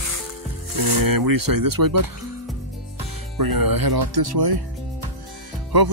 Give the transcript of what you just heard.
And what do you say, this way, bud? We're gonna head off this way. Hopefully.